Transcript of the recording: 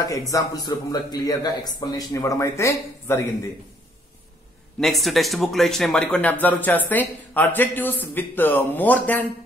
Examples రూపంలో clear గా explanation ఇవ్వడం అయితే జరిగింది. Next text book లో ఇచ్చిన మరికొన్ని అబ్జర్వ్ చేస్తే, adjectives with more than